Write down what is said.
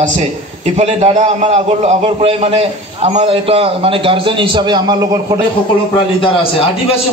আছে। ইফালে দাদা আমাৰ আগৰ পৰাই মানে আমাৰ এটা মানে গাৰ্জেন হিচাপে আমাৰ লগত সদায় সকলোৰ পৰা লিডাৰ আছে। আদিবাসী।